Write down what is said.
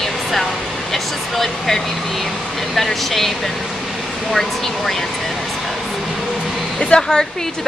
So it's just really prepared me to be in better shape and more team-oriented, I suppose. Is it hard for you to